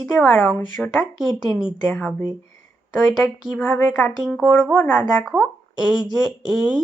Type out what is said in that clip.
দেওয়ার অংশটা কেটে নিতে হবে। তো এটা কিভাবে কাটিং করব না, দেখো এই যে এই।